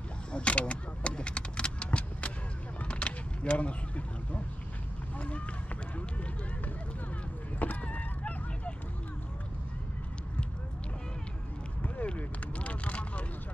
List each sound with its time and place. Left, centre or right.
0.3 s vehicle: left
7.5 s a sound: left
12.5 s vehicle: left